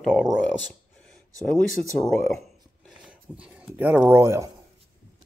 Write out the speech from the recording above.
All royals. So at least it's a royal. Got a royal.